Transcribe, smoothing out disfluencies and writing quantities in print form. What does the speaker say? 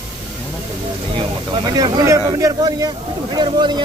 நீயும் மொத்தம். போகாதீங்க, போகாதீங்க.